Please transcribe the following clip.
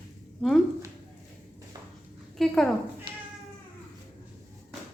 কি করো?